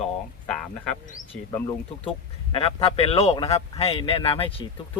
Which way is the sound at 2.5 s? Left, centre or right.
Centre.